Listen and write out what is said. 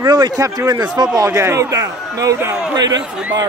Really kept you in this football game. No doubt, no doubt. Great effort by